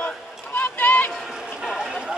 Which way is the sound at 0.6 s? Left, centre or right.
Left.